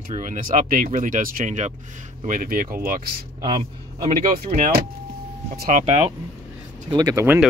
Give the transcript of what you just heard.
Through, and this update really does change up the way the vehicle looks. I'm going to go through now. Let's hop out, take a look at the window.